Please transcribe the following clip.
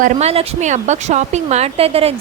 ವರಮಹಾಲಕ್ಷ್ಮಿ ಹಬ್ಬಕ್ಕೆ ಶಾಪಿಂಗ್ ಮಾಡ್ತಾ ಇದ್ದಾರೆ.